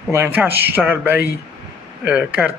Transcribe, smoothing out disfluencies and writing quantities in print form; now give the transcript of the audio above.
وما ينفعش تشتغل بأي كارت.